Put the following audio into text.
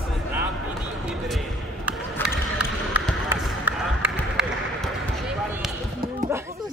Rapidi e brevi. Passi rapidi e brevi.